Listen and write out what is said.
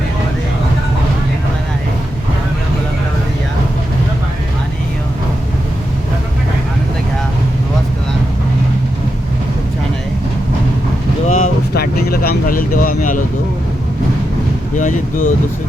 मध्ये येणार आहे, त्यामुळे मलंगगडामध्ये या आणि आनंद घ्या, प्रवास करा. खूप छान आहे. जेव्हा स्टार्टिंगला काम झालेलं तेव्हा आम्ही आलो होतो. ही माझी दुसरी.